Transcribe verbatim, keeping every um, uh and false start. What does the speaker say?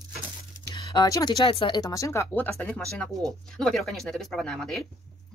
Чем отличается эта машинка от остальных машинок Wahl? Ну, во-первых, конечно, это беспроводная модель.